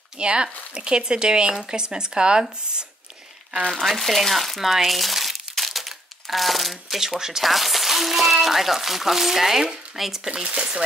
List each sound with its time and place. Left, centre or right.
0.2 s speech: right
3.8 s speech: centre
5.6 s crumpling: centre
7.0 s speech: centre
7.4 s speech: centre
10.4 s speech: right